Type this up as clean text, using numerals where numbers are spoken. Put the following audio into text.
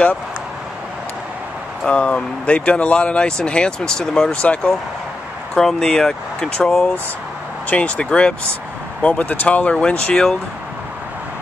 Up. They've done a lot of nice enhancements to the motorcycle. Chromed the controls, changed the grips, went with the taller windshield.